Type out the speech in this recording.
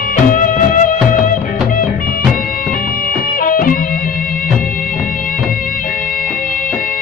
(no speech)